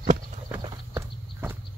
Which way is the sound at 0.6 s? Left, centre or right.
Centre.